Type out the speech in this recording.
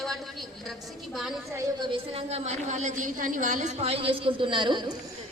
వాటికి డ్రగ్స్కి బానిస అయ్యి ఒక వ్యసనంగా మారి వాళ్ళ జీవితాన్ని వాళ్ళే స్పాయిల్ చేసుకుంటున్నారు.